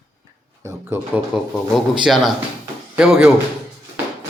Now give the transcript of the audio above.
हो, हो, हो, हो, हो, हो, शाना हे बघ, हो.